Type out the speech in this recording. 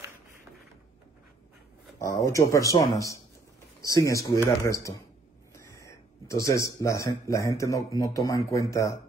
A 8 personas sin excluir al resto. Entonces la gente no toma en cuenta.